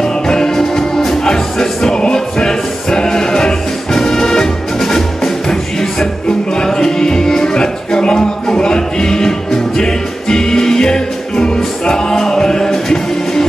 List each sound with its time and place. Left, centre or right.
0.0 s music: centre